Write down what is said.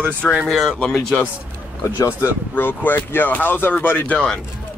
Stream here. Let me just adjust it real quick. Yo, how's everybody doing?